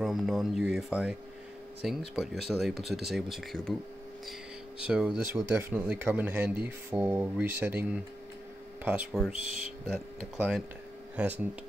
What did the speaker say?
From non-UEFI things, but you're still able to disable SecureBoot. So this will definitely come in handy for resetting passwords that the client hasn't